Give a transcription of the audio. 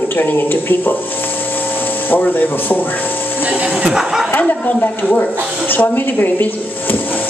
Turning into people. What were they before? And I've gone back to work, so I'm really very busy.